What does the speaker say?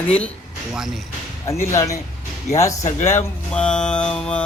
अनिल वाणे. अनिल राणे ह्या सगळ्या.